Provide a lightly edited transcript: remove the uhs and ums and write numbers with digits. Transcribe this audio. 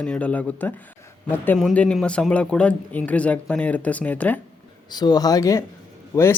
ನೀಡಲಾಗುತ್ತೆ. ಮತ್ತು ಮುಂದೆ ನಿಮ್ಮ ಸಂಬಳ ಕೂಡ ಇನ್ಕ್ರೀಸ್ ಆಗ್ತಾನೆ ಇರುತ್ತೆ ಸ್ನೇಹಿತರೆ. ಸೊ ಹಾಗೆ ವಯಸ್ಸು.